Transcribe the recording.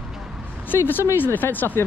See, for some reason they fenced off the